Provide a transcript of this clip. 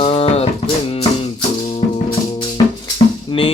అర్పింతు. నీ.